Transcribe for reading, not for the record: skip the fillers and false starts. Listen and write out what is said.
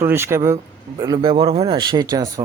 রিক্সায় ব্যবহার হয় না সেই ট্রান্সফরমার।